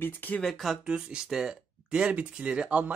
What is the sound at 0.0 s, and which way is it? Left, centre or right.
Speech, left.